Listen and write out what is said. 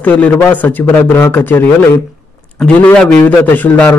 ರಸ್ತೆಯಲ್ಲಿರುವ ಸಚಿವರ ಗೃಹ ಕಚೇರಿಯಲ್ಲಿ ಜಿಲ್ಲೆಯ ವಿವಿಧ ತಹಶೀಲ್ದಾರರು.